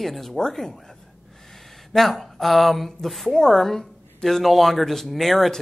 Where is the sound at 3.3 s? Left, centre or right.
Centre.